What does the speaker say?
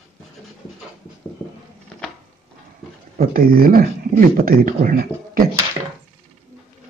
25 ಇದೆಯಲ್ಲ, ಇಲ್ಲಿ 25 ಇಟ್ಕೊಳ್ಳೋಣ. ಓಕೆ.